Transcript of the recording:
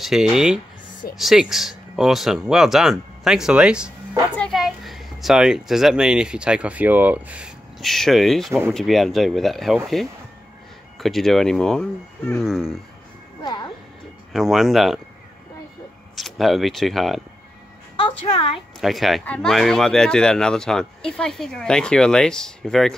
36. Awesome. Well done. Thanks, Elise. That's okay. So, does that mean if you take off your shoes, what would you be able to do? Would that help you? Could you do any more? Hmm. Well, I wonder. That would be too hard. I'll try. Okay. Maybe we might be able to do that another time. If I figure it out. Thank you, Elise. You're very